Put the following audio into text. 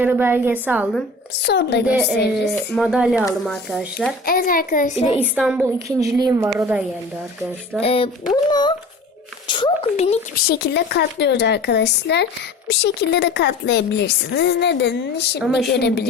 Belgesi aldım. Sonra Bir de gösteririz. Madalya aldım arkadaşlar. Evet arkadaşlar. Bir de İstanbul ikinciliğim var, o da geldi arkadaşlar. Bunu çok minik bir şekilde katlıyoruz arkadaşlar. Bu şekilde de katlayabilirsiniz. Nedenini şimdi Ama şimdi görebilirsiniz.